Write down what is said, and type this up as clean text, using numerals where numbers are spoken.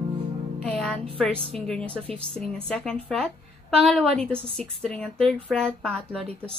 Ayan, first finger nyo sa fifth string ng second fret. Pangalawa dito sa sixth string ng third fret. Pangatlo dito.